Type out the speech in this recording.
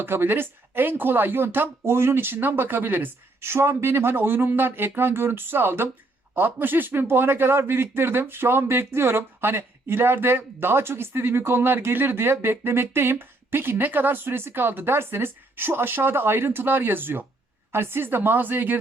Bakabiliriz? En kolay yöntem oyunun içinden bakabiliriz. Şu an benim hani oyunumdan ekran görüntüsü aldım. 63 bin puana kadar biriktirdim. Şu an bekliyorum. Hani ileride daha çok istediğim ikonlar gelir diye beklemekteyim. Peki ne kadar süresi kaldı derseniz şu aşağıda ayrıntılar yazıyor. Hani siz de mağazaya